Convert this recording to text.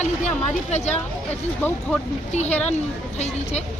લીધે અમારી પ્રજા એટલી બહુ ખોટી હેરાન થઈ રહી છે.